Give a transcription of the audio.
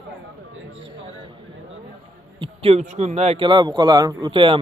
2-3 kunda akalar buqalarimiz o'ta ham.